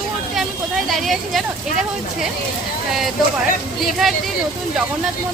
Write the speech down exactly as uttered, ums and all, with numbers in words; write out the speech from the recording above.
মুহূর্তে আমি কোথায় দাঁড়িয়ে আছি জানো? এটা হচ্ছে তোমার দীঘার যে নতুন জগন্নাথ।